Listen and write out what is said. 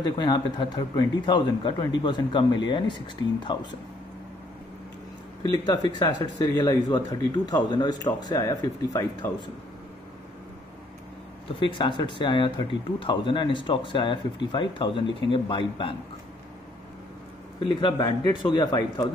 देखो यहाँ पे था 20,000 का 20% कम मिले यानी 16,000। फिर लिखता फिक्स एसेट से रियलाइज हुआ 32,000 और स्टॉक से आया 55,000। तो फिक्स एसेट से आया 32,000 एंड स्टॉक से आया 55,000, लिखेंगे बाई बैंक। फिर लिख रहा बैड डेट्स हो गया 5,000।